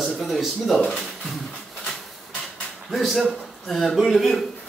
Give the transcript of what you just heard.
Felsefede ismi de var. Neyse, böyle bir